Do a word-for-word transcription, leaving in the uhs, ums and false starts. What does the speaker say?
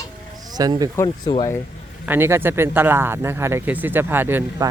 ฉันเป็นคนสวย อันนี้ก็จะเป็นตลาดนะคะเดี๋ยวเคซี่จะพาเดินไป